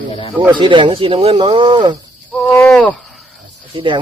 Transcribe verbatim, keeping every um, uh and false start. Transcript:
โอ้สีแดงหรือสีน้ำเงินเนาะ โอ้ สีแดง